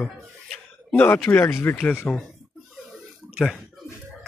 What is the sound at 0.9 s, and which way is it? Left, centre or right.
Speech, left.